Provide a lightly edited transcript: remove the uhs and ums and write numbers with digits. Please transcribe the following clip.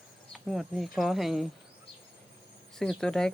งวดนี้ขอให้ซื้อตัวใด